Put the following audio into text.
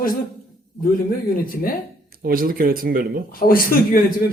Havacılık bölümü yönetimi. Havacılık Yönetimi Bölümü. Havacılık yönetimi.